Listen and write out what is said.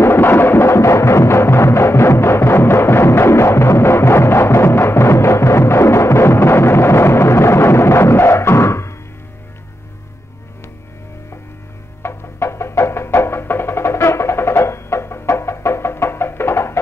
(no speech)